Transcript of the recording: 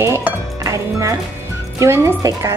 De harina. Yo en este caso